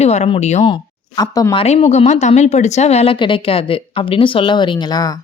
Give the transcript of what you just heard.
வர முடியும்? அப்ப மறைமுகமா தமிழ் படிச்சா வேலை கிடைக்காது அப்படின்னு சொல்ல வரீங்களா?